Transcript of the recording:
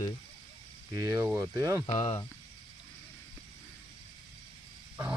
એવું હતું એમ? હા.